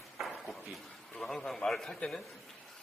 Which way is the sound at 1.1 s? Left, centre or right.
Centre.